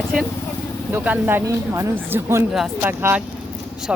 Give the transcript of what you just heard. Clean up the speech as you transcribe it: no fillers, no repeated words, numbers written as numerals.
আছেন দোকানদানি, মানুষজন, রাস্তাঘাট সব।